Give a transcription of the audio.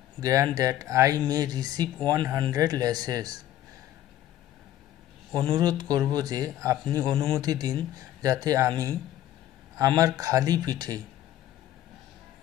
Grant that I may receive 100 lashes. অনুরোধ করব যে আপনি অনুমতি দিন যাতে আমি আমার খালি পিঠে।